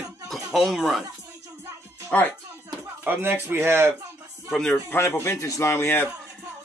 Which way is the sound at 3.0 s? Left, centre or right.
Right.